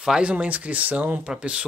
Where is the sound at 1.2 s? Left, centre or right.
Right.